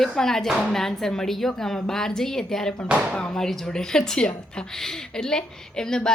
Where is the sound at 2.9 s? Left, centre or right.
Right.